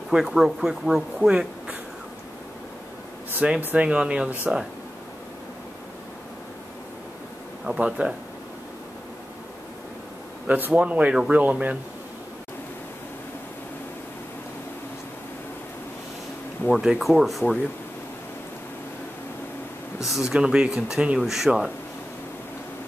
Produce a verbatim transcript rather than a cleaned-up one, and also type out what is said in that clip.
Quick, real quick, real quick. Same thing on the other side. How about that? That's one way to reel them in. More decor for you. This is gonna be a continuous shot.